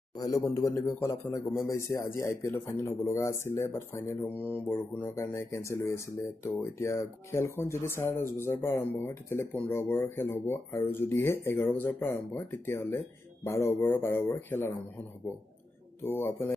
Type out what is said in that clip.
Hello বন্ধু বান্ধৱীসকল, আপোনালোকে গমেই পাইছে আজি IPLৰ ফাইনেল হ'ব লগা আছিলে, বাট ফাইনেলসমূহ বৰষুণৰ কাৰণে কেঞ্চেল হৈ আছিলে। তো এতিয়া খেলখন যদি 10:30 বজাৰ পৰা আৰম্ভ হয়, তেতিয়াহ'লে 15 অভাৰৰ খেল হ'ব আৰু যদিহে 11 বজাৰ পৰা আৰম্ভ হয়, তেতিয়াহ'লে 12 অভাৰৰ খেল আৰম্ভ হ'ব। তো আপোনালোকে।